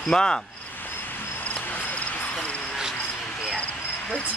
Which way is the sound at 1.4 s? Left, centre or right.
Left.